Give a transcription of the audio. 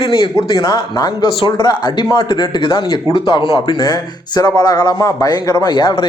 நீங்கள் கொடுத்தீங்கன்னா நாங்கள் சொல்கிற அடிமாட்டு ரேட்டுக்கு தான் நீங்கள் கொடுத்தாகணும் அப்படின்னு சில பல காலமாக பயங்கரமாக ஏழரை.